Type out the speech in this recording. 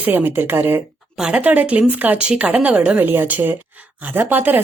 இசையமைத்திருக்காரு. படத்தோட கிளிம்ஸ் காட்சி கடந்த வருடம் வெளியாச்சு. அதை பார்த்த